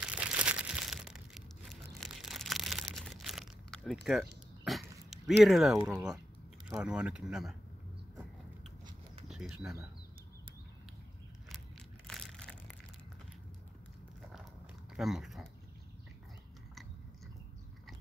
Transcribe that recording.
Elikkä 5 eurolla saanut ainakin nämä. Siis nämä. Semmoista.